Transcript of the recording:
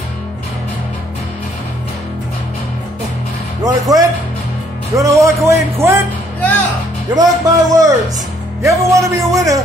You want to quit? You want to walk away and quit? Yeah! You mark my words. You ever want to be a winner?